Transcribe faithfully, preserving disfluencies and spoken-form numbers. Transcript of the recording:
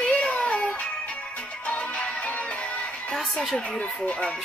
That's such a beautiful um.